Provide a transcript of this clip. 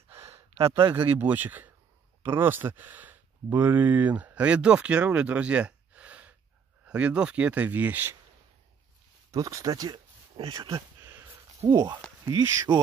А так грибочек. Просто, блин. Рядовки рулят, друзья. Рядовки — это вещь. Тут, кстати, что-то... О, еще.